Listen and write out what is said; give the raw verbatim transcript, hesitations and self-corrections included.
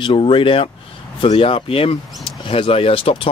Digital readout for the R P M. It has a uh, stop time.